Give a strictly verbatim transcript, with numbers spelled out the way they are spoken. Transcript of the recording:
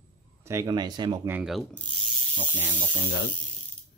Size con này size một ngàn rưỡi, một ngàn, một ngàn rưỡi.